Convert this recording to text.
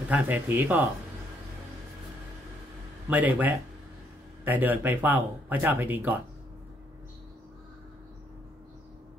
ท่านเศรษฐีก็ ไม่ได้แวะ แต่เดินไปเฝ้าพระเจ้าแผ่นดินก่อน